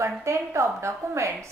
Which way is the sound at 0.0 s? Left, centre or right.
Right.